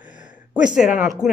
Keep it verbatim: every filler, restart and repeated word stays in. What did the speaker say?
Queste erano alcune.